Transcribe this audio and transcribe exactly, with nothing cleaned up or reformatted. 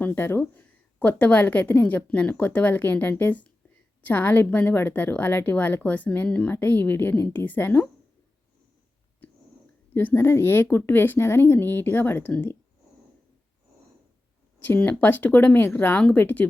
ఉంటారు. కొత్త వాళ్ళకైతే నేను చెప్తున్నాను, కొత్త వాళ్ళకి ఏంటంటే చాలా ఇబ్బంది పడతారు. అలాంటి వాళ్ళ కోసమే అన్నమాట ఈ వీడియో నేను తీశాను. చూస్తున్నారా, ఏ కుట్టు వేసినా కానీ ఇంకా నీట్గా పడుతుంది. చిన్న ఫస్ట్ కూడా మీకు రాంగ్ పెట్టి చూ.